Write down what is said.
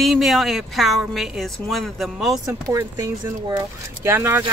Female empowerment is one of the most important things in the world. Y'all know I got